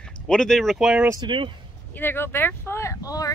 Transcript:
What did they require us to do? Either go barefoot or